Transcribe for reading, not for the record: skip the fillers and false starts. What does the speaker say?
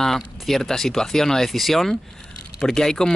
cierta situación o decisión, porque hay como